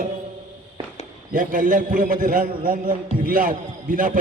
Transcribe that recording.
या कल्याणपुरीमध्ये run run run फिरलात बिना.